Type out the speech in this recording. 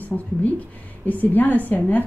Puissance publique, et c'est bien la CNR.